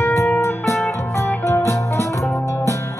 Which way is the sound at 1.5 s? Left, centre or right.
Left.